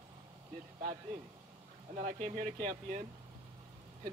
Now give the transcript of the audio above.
Did bad things. And then I came here to Campion.